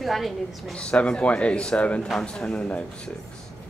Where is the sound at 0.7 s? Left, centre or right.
Centre.